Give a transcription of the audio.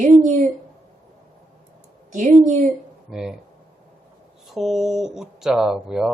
牛乳、牛乳。 네, 소우자고요.